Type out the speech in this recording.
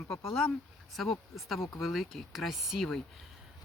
Пополам. Ставок великий, красивий.